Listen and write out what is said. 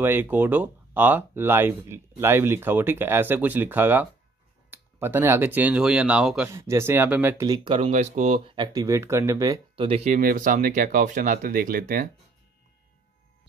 एकोडो आ live live लिखा हुआ, ठीक है, ऐसे कुछ लिखा हुआ, पता नहीं आगे चेंज हो या ना हो। जैसे यहाँ पे मैं क्लिक करूँगा इसको एक्टिवेट करने पे, तो देखिए मेरे सामने क्या क्या ऑप्शन आते हैं, देख लेते हैं।